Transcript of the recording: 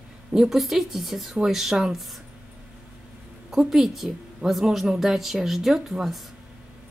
Не упустите свой шанс. Купите, возможно, удача ждет вас.